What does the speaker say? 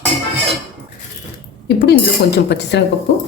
ఇప్పుడు ఇందులో కొంచెం పచ్చిశనగపప్పు,